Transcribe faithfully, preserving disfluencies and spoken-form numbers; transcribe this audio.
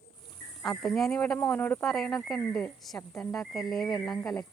അപ്പം ഞാനിവിടെ മോനോട് പറയണൊക്കെ ഉണ്ട്, ശബ്ദം ഉണ്ടാക്കല്ലേ, വെള്ളം കലക്കി.